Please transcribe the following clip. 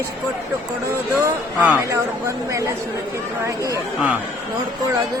ಕೊಟ್ಟು ಕೊಡೋದು, ಆಮೇಲೆ ಅವ್ರು ಬಂದ ಮೇಲೆ ಸುರಕ್ಷಿತವಾಗಿ ನೋಡ್ಕೊಳ್ಳೋದು.